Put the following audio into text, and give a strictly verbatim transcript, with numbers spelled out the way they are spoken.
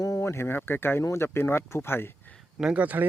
นเห็นไหมครับไกลๆนู้นจะเป็นวัดภูไผ่ นั่นก็ทะเล